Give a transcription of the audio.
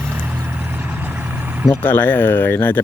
นกอะไรเอ่ยน่าจะ